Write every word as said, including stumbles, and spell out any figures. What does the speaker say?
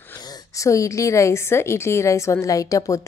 So idli rice idli rice வந்து லைட்டாக பொத்து.